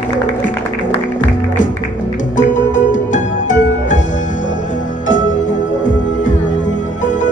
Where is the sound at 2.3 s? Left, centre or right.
Left.